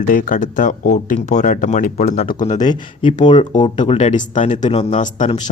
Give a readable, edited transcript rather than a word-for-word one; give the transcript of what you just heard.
കടുത്ത വോട്ടിംഗ് പോരാട്ടമാണ് ഇപ്പോൾ നടക്കുന്നത്. ഇപ്പോൾ വോട്ടുകളുടെ അടിസ്ഥാനത്തിൽ ഒന്നാം സ്ഥാനം.